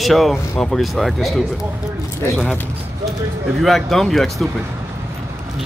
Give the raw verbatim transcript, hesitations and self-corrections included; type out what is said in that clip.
Show, motherfuckers start acting stupid. That's what happens. If you act dumb, you act stupid.